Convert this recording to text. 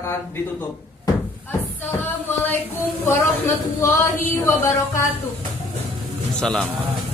Ditutup. Assalamualaikum warahmatullahi wabarakatuh. Salam.